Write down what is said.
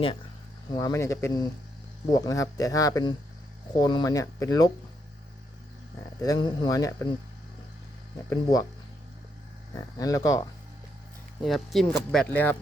เนี่ยหัวมันเนี่ยจะเป็นบวกนะครับ แต่ถ้าเป็นโคนลงมาเนี่ยเป็นลบ แต่ทั้งหัวเนี่ยเป็นบวก งั้นแล้วก็ นี่ครับจิ้มกับแบตเลยครับ